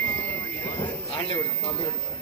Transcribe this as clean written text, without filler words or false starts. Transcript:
ஆன்லேயே விடு, அப்படியே விடு.